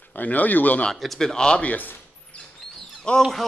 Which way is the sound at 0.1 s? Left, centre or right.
Left.